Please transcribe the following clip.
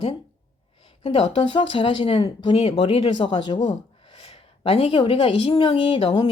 근데 어떤 수학 잘하시는 분이 머리를 써가지고 만약에 우리가 20명이 넘으면